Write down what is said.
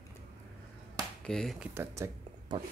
Oke, kita cek port.